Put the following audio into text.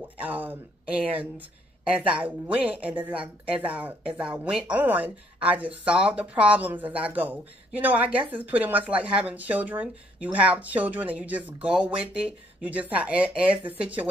And as I went and as I went on, I just solved the problems as I go. You know, I guess it's pretty much like having children. You have children and you just go with it. You just have, as the situation.